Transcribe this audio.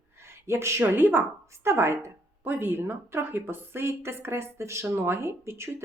Якщо ліва, вставайте повільно, трохи посидьте, скрестивши ноги, відчуйте.